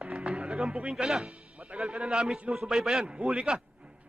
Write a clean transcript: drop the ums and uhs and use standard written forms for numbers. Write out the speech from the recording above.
Talagang buking ka na. Matagal ka na namin sinusubaybayan. Huli ka.